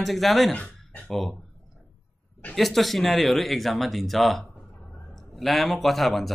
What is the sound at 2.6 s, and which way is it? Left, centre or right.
Speech, centre.